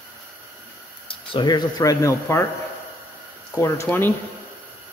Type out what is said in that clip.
So here's a thread milled part, 1/4 20.